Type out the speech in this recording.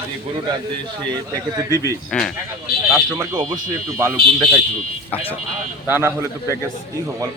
যে গরুটা যে সে প্যাকেজে দিবে, কাস্টমারকে অবশ্যই একটু ভালো গুণ দেখাইতে হবে। তা না হলে তো প্যাকেজ কি হবে?